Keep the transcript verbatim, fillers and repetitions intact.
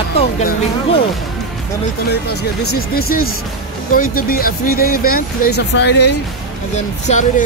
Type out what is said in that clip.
Ito, hanggang linggo. Tuloy-tuloy ito. This is this is going to be a three-day event. Today's a Friday, and then Saturday.